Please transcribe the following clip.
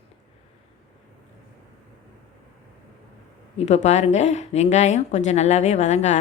இப்போ பாருங்கள், வெங்காயம் கொஞ்சம் நல்லாவே வதங்க.